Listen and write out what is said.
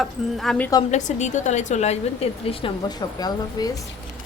আমির কমপ্লেক্সের দ্বিতীয় তলায় চলে আসবেন, 33 নম্বর শপে। আল্লাহ হাফিজ।